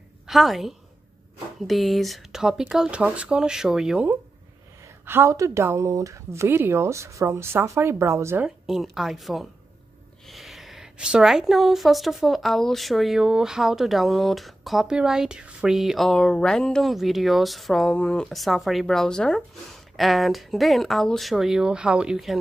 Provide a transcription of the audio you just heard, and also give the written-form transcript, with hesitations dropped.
Hi, this Topical Talk's gonna show you how to download videos from Safari browser in iPhone. So right now, first of all, I will show you how to download copyright free or random videos from Safari browser, and then I will show you how you can